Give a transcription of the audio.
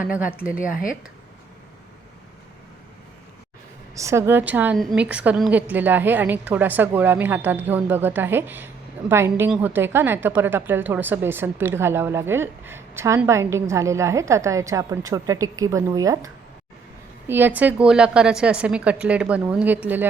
घातलेली आहेत. सगळं छान मिक्स करून घेतलेलं आहे आणि थोडासा गोळा मी हातात घेऊन बघत आहे, बाइंडिंग होतं आहे का, नाही तर परत आपल्याला थोडंसं बेसन पीठ घालावं लागेल. छान बाइंडिंग झालेलं आहे. तर आता याच्या आपण छोट्या टिक्की बनवूयात. याचे गोल आकाराचे असे मी कटलेट बनवून घेतलेले.